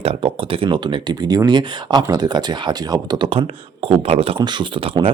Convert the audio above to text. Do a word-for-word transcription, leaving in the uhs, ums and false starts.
তার পক্ষ থেকে নতুন একটি ভিডিও নিয়ে আপনাদের কাছে হাজির হব। ততক্ষণ খুব ভালো থাকুন, সুস্থ থাকুন আর।